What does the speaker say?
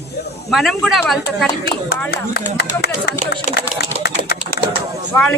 మనం కూడా వాళ్ళతో కలిపి వాళ్ళ ముఖంలో సంతోషం చూసి వాళ్ళ.